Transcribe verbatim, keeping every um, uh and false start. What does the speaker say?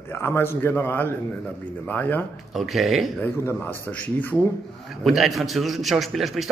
Der Ameisengeneral in, in der Biene Maja. Okay. Und der Master Shifu. Und einen französischen Schauspieler sprichst du